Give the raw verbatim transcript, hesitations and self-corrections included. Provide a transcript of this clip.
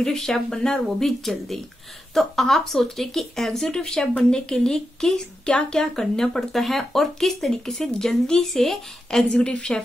Chef बनना और वो भी जल्दी। तो आप सोच रहे कि एग्जीक्यूटिव शेफ बनने के लिए किस क्या क्या करना पड़ता है और किस तरीके से जल्दी से एग्जीक्यूटिव शेफ।